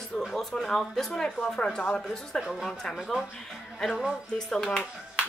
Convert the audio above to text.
This is also an e.l.f. This one I bought for $1, but this was like a long time ago. I don't know if they still long.